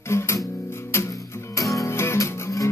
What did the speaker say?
(no speech)